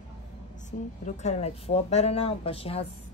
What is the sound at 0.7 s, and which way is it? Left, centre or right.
A woman's voice, left.